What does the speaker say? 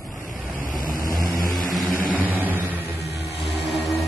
(no speech)